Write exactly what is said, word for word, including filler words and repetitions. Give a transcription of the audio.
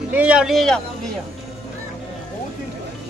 ले जाओ ले जाओ ले जाओ।